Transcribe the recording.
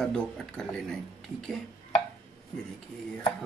दो कट कर लेना है, ठीक है। ये देखिए।